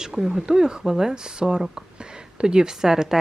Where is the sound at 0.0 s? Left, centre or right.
Centre.